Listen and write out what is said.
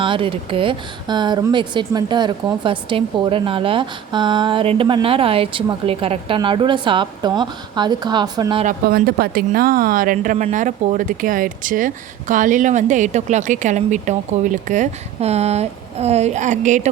ஆறு இருக்குது. ரொம்ப எக்ஸைட்மெண்ட்டாக இருக்கும் ஃபஸ்ட் டைம் போகிறனால. 2 மணி நேரம் ஆயிடுச்சு மக்களே கரெக்டாக. நடுவில் சாப்பிட்டோம், அதுக்கு half an hour. அப்போ வந்து பார்த்திங்கன்னா 2.5 மணி நேரம் போகிறதுக்கே ஆயிடுச்சு. காலையில் வந்து 8 ஓ கிளாக்கே கிளம்பிட்டோம் கோவிலுக்கு. 8.